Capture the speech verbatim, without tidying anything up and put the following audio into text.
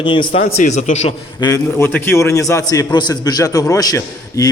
Інстанції за те, що е, отакі організації просять з бюджету гроші і.